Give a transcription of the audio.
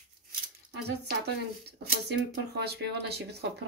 Aca saeta xwesî min pir xweş bê wela şîvit xwe pir.